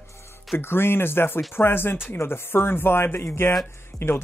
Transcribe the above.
The green is definitely present, you know, the fern vibe that you get, you know,